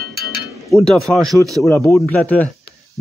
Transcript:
Unterfahrschutz oder Bodenplatte.